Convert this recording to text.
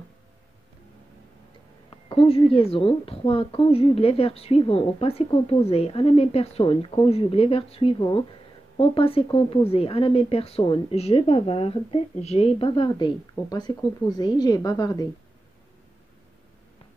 Conjugaison 3. Conjugue les verbes suivants au passé composé à la même personne. Conjugue les verbes suivants au passé composé à la même personne. Je bavarde, j'ai bavardé. Au passé composé, j'ai bavardé.